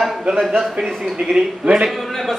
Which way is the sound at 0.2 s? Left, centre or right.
Right.